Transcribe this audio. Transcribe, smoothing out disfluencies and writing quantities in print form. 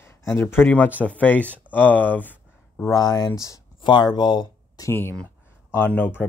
And they're pretty much the face of Ryan's Fireball team on No Prep.